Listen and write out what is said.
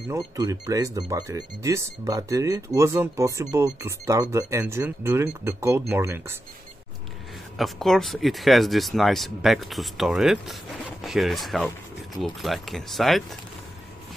To replace the battery. This battery wasn't possible to start the engine during the cold mornings. Of course, it has this nice bag to store it. Here is how it looks like inside.